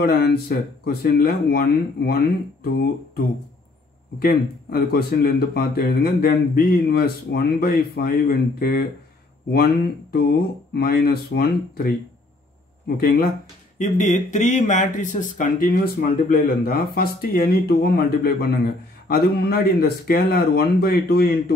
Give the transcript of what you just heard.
Answer கொஸ்டினில் 1 1 2 2. Okay, அது கொஸ்டின்லேருந்து பார்த்து எழுதுங்க. Then B inverse 1 by 5 into 1 2 -1 3. ஓகேங்களா? இப்படி three matrices continuous மல்டிப்ளைல இருந்தால் ஃபஸ்ட்டு எனி டூவை மல்டிப்ளை பண்ணுங்க. அதுக்கு முன்னாடி இந்த scalar 1 by 2 into.